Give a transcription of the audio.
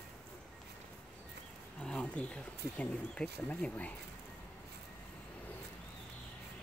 I don't think we can even pick them anyway.